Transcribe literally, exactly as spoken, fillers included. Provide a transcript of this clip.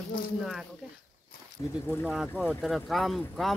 बुझ्न आएको क्या। नीति कुर्नु आएको, तर काम काम।